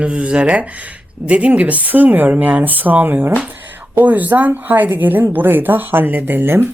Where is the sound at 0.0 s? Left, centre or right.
Right.